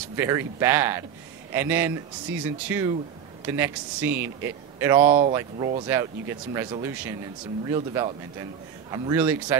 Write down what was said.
Very bad. And then season 2, the next scene, it all like rolls out and you get some resolution and some real development. And I'm really excited.